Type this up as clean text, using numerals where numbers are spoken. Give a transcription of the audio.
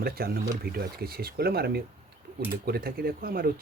আমরা 4 নম্বর ভিডিও আজকে শেষ করলাম। আর আমি উল্লেখ করে থাকি, দেখো আমার।